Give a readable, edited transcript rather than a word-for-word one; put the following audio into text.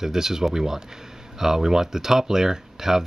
This is what we want. We want the top layer to have